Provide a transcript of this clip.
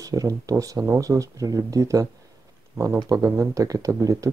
Ir ant tos senosios prilipdyta mano pagaminta kita.